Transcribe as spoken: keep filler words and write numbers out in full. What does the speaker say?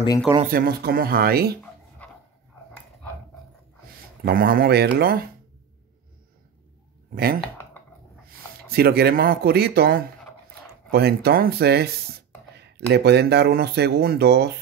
También conocemos como high. Vamos a moverlo. ¿Ven? Si lo quieren más oscurito, pues entonces le pueden dar unos segundos.